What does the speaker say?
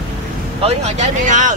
Tôi ngồi trái Mina.